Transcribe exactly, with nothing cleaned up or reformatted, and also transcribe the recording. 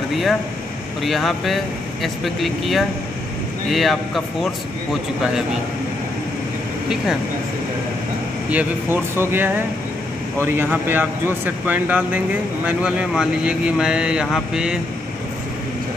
दिया और यहाँ पे एस पे क्लिक किया, ये आपका फोर्स हो चुका है अभी, ठीक है। ये अभी फोर्स हो गया है। और यहाँ पे आप जो सेट पॉइंट डाल देंगे मैनुअल में, मान लीजिए कि मैं यहाँ पे।